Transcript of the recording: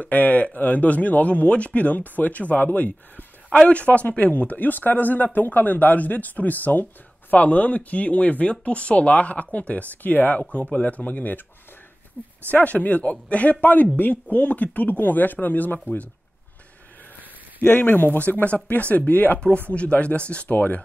Em 2009, um monte de pirâmide foi ativado aí. Aí eu te faço uma pergunta. E os caras ainda têm um calendário de destruição falando que um evento solar acontece, que é o campo eletromagnético. Você acha mesmo? Repare bem como que tudo converte para a mesma coisa. E aí, meu irmão, você começa a perceber a profundidade dessa história.